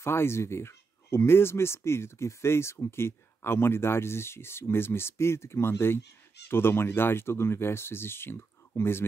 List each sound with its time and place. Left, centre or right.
0.0 s speech: left